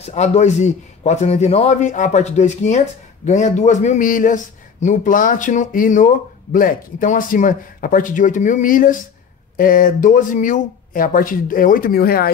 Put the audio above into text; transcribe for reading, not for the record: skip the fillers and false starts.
A 2.499, a partir de 2.500, ganha 2.000 milhas no Platinum e no Black. Então, acima, a partir de 8 mil milhas, 12 mil, a partir de R$ 8 mil.